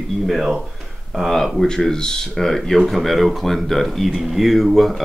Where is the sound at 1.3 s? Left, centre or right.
Centre.